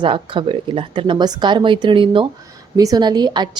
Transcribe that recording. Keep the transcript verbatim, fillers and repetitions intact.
अख्खा वेळ गेला. तर नमस्कार मैत्रिणींनो, मी सोनाली. आजच्या.